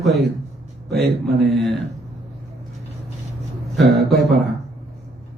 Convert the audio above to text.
কয় মানে কয় পারা?